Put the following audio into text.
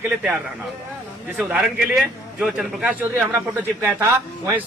के लिए तैयार रहना होगा। जैसे उदाहरण के लिए जो चंद्रप्रकाश चौधरी हमारा फोटो चिपकाया था, वहीं।